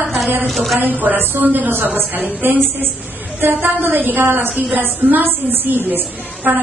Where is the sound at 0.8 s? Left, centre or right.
Right.